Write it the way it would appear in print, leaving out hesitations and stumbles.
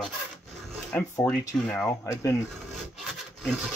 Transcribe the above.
I'm 42 now. I've been into